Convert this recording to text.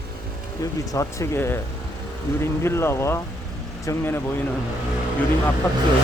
여기 좌측에 유림빌라와 정면에 보이는 유림 아파트.